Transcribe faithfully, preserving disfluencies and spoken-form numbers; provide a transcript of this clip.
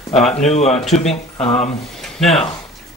Uh, new uh, tubing. Um, now,